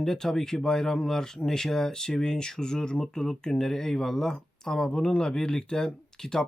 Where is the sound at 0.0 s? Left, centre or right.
Centre.